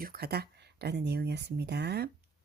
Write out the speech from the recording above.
부족하다라는 내용이었습니다.